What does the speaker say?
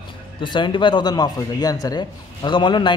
तो 75,000 माफ़ होएगा, ये आंसर है। अगर मान लो।